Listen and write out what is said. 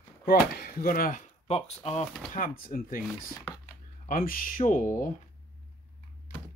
Right, we've got a box of pads and things. I'm sure.